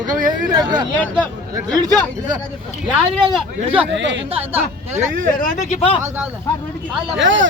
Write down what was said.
రెండుకి పా.